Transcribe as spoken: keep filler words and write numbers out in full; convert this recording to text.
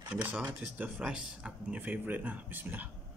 Yang biasa, twister fries, aku punya favourite lah. Bismillah.